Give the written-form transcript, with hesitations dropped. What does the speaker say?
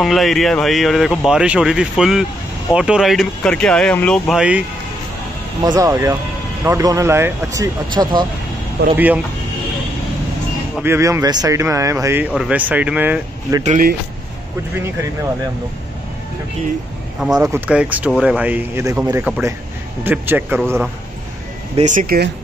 Mangla area है भाई। और देखो बारिश हो रही थी, full auto ride करके आए हम लोग भाई, मज़ा आ गया, not gonna lie, अच्छा था। पर अभी हम वेस्ट साइड में आए हैं भाई, और वेस्ट साइड में लिटरली कुछ भी नहीं खरीदने वाले हम लोग, क्योंकि हमारा खुद का एक स्टोर है भाई। ये देखो मेरे कपड़े, ड्रिप चेक करो ज़रा, बेसिक है।